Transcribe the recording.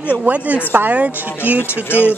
What inspired you to do